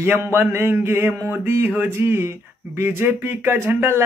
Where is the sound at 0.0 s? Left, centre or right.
Right.